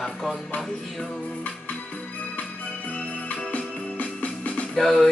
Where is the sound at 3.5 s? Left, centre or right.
Left.